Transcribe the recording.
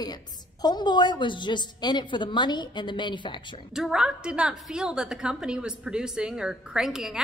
Homeboy was just in it for the money and the manufacturing. Durock did not feel that the company was producing or cranking